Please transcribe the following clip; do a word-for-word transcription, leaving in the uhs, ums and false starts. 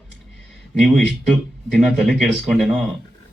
ನೀವು ಇಷ್ಟು ದಿನ ತಲೆ ಕೆಡಿಸ್ಕೊಂಡೇನೋ.